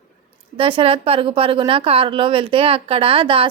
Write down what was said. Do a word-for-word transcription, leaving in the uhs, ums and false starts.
దశరథ్ పరుగు పరుగున కారులో వెళ్తే అక్కడ దాస్.